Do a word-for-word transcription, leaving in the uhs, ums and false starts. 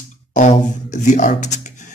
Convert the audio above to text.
of the Arctic.